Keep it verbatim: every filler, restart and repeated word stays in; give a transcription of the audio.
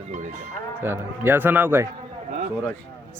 चालेल. याचं नाव काय? स्वराज.